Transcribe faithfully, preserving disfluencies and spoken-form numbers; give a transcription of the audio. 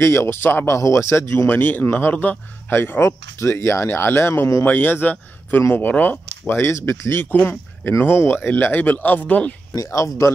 والصعبة هو ساديو ماني. النهارده هيحط يعني علامة مميزة في المباراة وهيثبت ليكم ان هو اللاعب الأفضل، يعني أفضل.